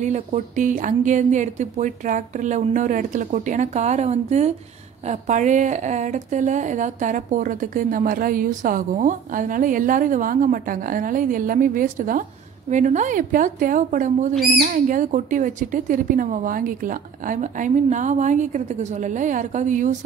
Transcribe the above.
வெளியில் கொட்டி அங்கேருந்து எடுத்து போய் டிராக்டரில் இன்னொரு இடத்துல கொட்டி, ஏன்னா காரை வந்து பழைய இடத்துல ஏதாவது தர போடுறதுக்கு இந்த மாதிரிலாம் யூஸ் ஆகும். அதனால எல்லோரும் இதை வாங்க மாட்டாங்க. அதனால் இது எல்லாமே வேஸ்ட்டு தான். வேணும்னா எப்பயாவது தேவைப்படும் போது வேணும்னா எங்கேயாவது கொட்டி வச்சுட்டு திருப்பி நம்ம வாங்கிக்கலாம். ஐ மீன் நான் வாங்கிக்கிறதுக்கு சொல்லலை, யாருக்காவது யூஸ்.